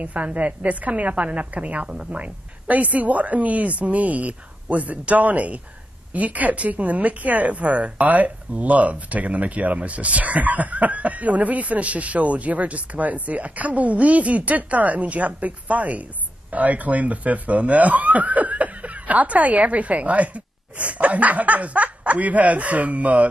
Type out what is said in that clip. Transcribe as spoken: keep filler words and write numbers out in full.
Fun that that's coming up on an upcoming album of mine. Now, you see, what amused me was that Donny, you kept taking the mickey out of her. I love taking the mickey out of my sister. You know, whenever you finish a show, do you ever just come out and say, I can't believe you did that? I mean, do you have big fights? I claim the fifth on that. I'll tell you everything. I, I'm not gonna, we've had some uh,